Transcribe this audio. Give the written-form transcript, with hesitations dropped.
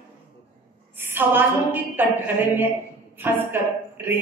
सवालों के कटघरे में फंसकर।